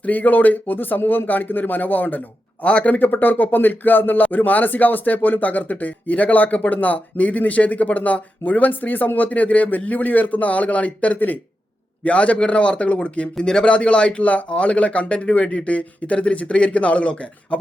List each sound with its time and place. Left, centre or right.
0.0 s a man's voice: left
13.3 s speech: centre